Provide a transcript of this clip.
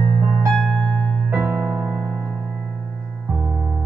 (no speech)